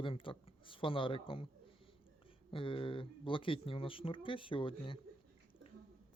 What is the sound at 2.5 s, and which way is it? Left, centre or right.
Speech, centre.